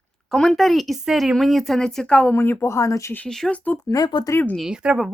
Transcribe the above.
Коментарі із серії "Мені це не цікаво, мені погано" чи ще щось тут не потрібні. Їх треба.